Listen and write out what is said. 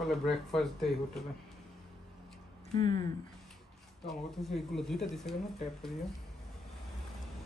Breakfast দেই হোটেলে। তো আমার কথা হচ্ছে এগুলো দুইটা দিছে কেন ট্যাপ করিয়া?